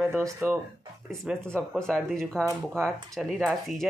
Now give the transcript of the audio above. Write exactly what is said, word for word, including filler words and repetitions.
दोस्तों इसमें तो सबको सर्दी जुकाम बुखार चल ही रहा सीजन।